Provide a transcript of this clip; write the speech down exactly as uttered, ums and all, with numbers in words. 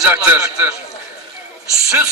Olacaktır. Süt.